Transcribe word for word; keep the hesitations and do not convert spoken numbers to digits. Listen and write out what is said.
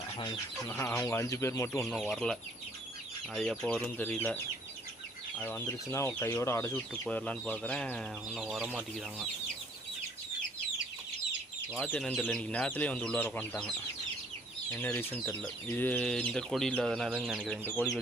நான் அவங்க அஞ்சு பேர் மட்டும் இன்னும் வரல. அது எப்போ வரும்னு தெரியல. அது வந்துருச்சுன்னா கையோடு அடைச்சி விட்டு போயிடலான்னு பார்க்குறேன், இன்னும் வர மாட்டேங்கிறாங்க. வாத்து என்னன்னு தெரியல, இன்றைக்கி நேரத்துலேயே வந்து உள்ளார உட்காந்துட்டாங்க. என்ன ரீசன் தெரில. இது இந்த கோழி இல்லாதனாலன்னு நினைக்கிறேன். இந்த கோழி.